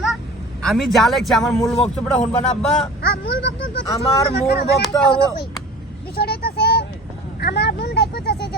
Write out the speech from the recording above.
আমি যা লেখছি, আমার মূল বক্তব্যটা শুনবা না আব্বা? হ্যাঁ, মূল বক্তব্য তো আমার মূল বক্তব্য বিষয়টা হইতাছে, আমার মনটাই কইতাছে যে।